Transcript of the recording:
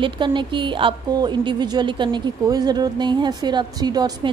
Delete करने की आपको इंडिविजुअली करने की कोई ज़रूरत नहीं है। फिर आप 3 डॉट्स में।